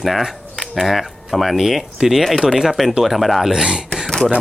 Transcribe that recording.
นะฮะประมาณนี้ ทีนี้ไอ้ตัวนี้ก็เป็นตัวธรรมดาเลย ตัวธรร